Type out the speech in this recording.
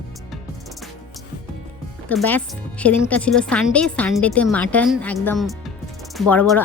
তো ব্যাস, সেদিনটা ছিল সানডে। সানডেতে মাটন একদম বড় বড়।